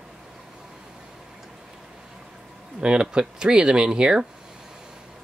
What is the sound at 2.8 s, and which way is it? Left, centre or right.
Speech, centre.